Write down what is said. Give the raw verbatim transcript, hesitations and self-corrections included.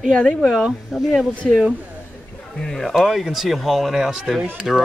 Yeah, they will. They'll be able to. Yeah. Oh, you can see them hauling ass. They're, they're